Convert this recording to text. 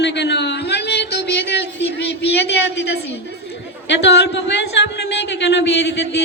না কেন? আমার মেয়ের তো বিয়ে দেওয়া দিতেছি। এত অল্প বয়সে আপনার মেয়েকে কেন বিয়ে দিতে?